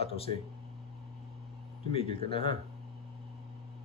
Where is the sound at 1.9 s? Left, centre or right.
Centre.